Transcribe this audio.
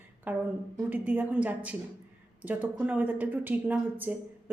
কারণ রুটির দিকে এখন যাচ্ছি না, যতক্ষণ না ওয়েদারটা একটু ঠিক না হচ্ছে।